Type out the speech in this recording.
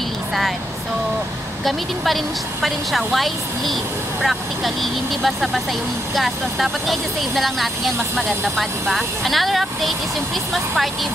Bilisan. So, gamitin pa rin siya wisely, practically, hindi basta-basta yung gastos. Dapat nga i-save na lang natin yan, mas maganda pa, di ba? Another update is yung Christmas party.